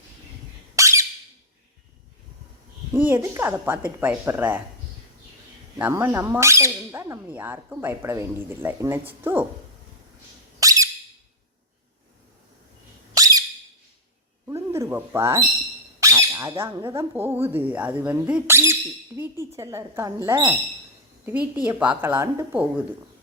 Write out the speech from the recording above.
நீ எதுக்கு அதை பார்த்துட்டு பயப்படுற? நம்ம நம்மாட்ட இருந்தால் நம்ம யாருக்கும் பயப்பட வேண்டியதில்லை. என்ன சித்து? உளுந்துருவப்பா. அது அங்கே தான் போகுது. அது வந்து ட்வீட்டி செல்ல இருக்கான்ல, ட்வீட்டியை பார்க்கலான்ட்டு போகுது.